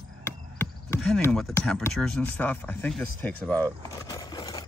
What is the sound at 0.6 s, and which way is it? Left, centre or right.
Speech, centre.